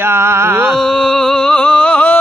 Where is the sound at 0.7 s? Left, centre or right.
Centre; by 2.2 s left.